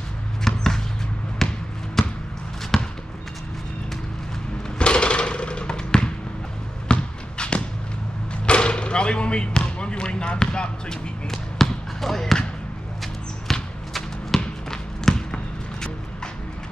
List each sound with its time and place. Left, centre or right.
0.4 s basketball bounce: centre
4.7 s a sound: left
6.9 s basketball bounce: left
11.2 s basketball bounce: centre
13.5 s basketball bounce: centre